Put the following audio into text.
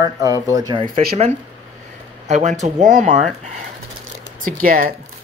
Of the Legendary Fisherman. I went to Walmart to get